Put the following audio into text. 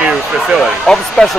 Facility. All the special